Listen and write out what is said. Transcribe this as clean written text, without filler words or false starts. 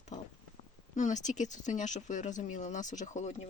Спав. Ну, настільки цуценя, щоб ви розуміли, у нас вже холодні.